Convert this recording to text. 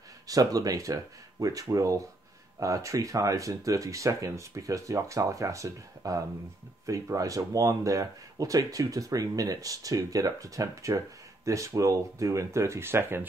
Sublimator, which will treat hives in 30 seconds, because the oxalic acid vaporizer 1 there will take 2 to 3 minutes to get up to temperature. This will do in 30 seconds.